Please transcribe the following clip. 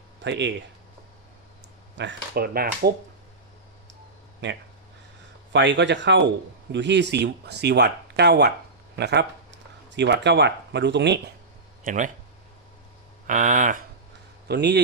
Type A อ่ะเปิดมาปุ๊บ เนี่ย ไฟก็จะเข้าอยู่ที่4 4วัตต์9วัตต์นะครับ4วัตต์9วัตต์ มาดูตรงนี้ เห็นไหมตัวนี้จะ